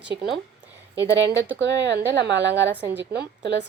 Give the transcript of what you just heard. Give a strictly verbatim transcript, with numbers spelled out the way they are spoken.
வச்சுக்கணும். இது ரெண்டுத்துக்குமே வந்து நம்ம அலங்காரம் செஞ்சுக்கணும். துளசி.